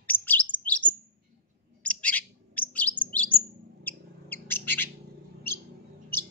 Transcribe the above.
(no speech)